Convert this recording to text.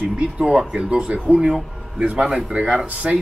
Invito a que el 2 de junio les van a entregar 6.